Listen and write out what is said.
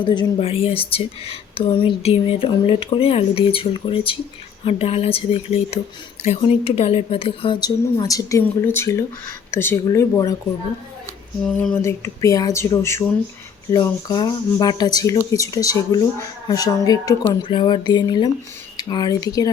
দুজন বাড়ি আসছে, তো আমি ডিমের অমলেট করে আলু দিয়ে ঝোল করেছি, আর ডাল আছে দেখলেই তো। এখন একটু ডালের পাতে খাওয়ার জন্য মাছের ডিমগুলো ছিল, তো সেগুলোই বড়া করব। ওর মধ্যে একটু পেঁয়াজ, রসুন, লঙ্কা বাটা ছিল কিছুটা, সেগুলো আর সঙ্গে একটু কর্নফ্লাওয়ার দিয়ে নিলাম। আর এদিকে।